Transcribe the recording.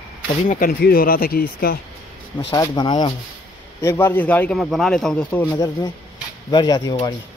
तभी मैं कंफ्यूज हो रहा था कि इसका मैं शायद बनाया हूँ। एक बार जिस गाड़ी का मैं बना लेता हूँ दोस्तों, वो नज़र में बैठ जाती है वो गाड़ी।